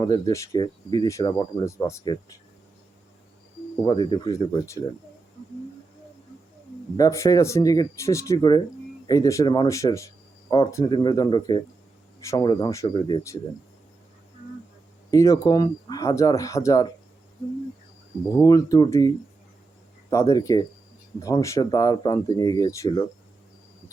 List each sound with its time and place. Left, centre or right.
0.0 s speech: centre
3.8 s speech: centre
6.9 s speech: centre
15.1 s speech: centre
18.3 s speech: centre